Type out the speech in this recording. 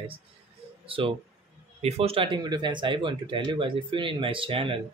So before starting video friends, I want to tell you guys, if you're in my channel,